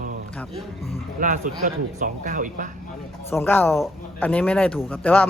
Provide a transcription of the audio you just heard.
ครับ ล่าสุดก็ถูก29อีกป่ะ 29อันนี้ไม่ได้ถูกครับ แต่ว่า